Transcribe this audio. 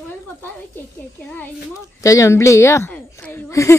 Cho dùm lì á.